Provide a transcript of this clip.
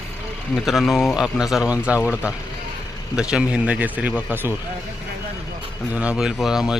मित्रांनो, आपणा सर्वांचा आवडता दशम हिंद केसरी बकासूर, जुना बैलपोळा.